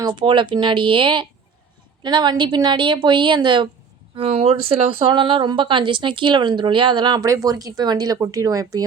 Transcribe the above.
நாங்கள் போகல பின்னாடியே. இல்லைன்னா வண்டி பின்னாடியே போய் அந்த ஒரு சில சோளம்லாம் ரொம்ப காஞ்சிச்சுன்னா கீழே விழுந்துரும் இல்லையா, அதெல்லாம் அப்படியே பொறுக்கிட்டு போய் வண்டியில் கொட்டிடுவோம் எப்பயும்.